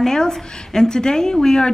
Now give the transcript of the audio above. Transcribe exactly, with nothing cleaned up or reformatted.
Nails, and today we are